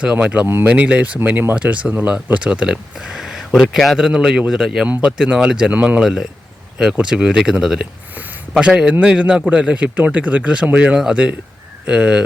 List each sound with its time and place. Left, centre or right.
0.0 s speech: centre
4.9 s speech: right
6.0 s speech: centre